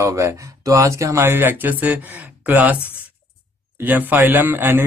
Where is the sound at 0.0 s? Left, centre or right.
Right.